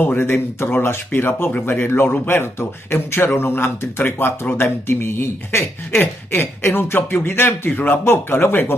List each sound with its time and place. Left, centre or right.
0.0 s a man's voice: left